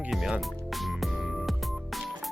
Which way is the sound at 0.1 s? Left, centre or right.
Centre.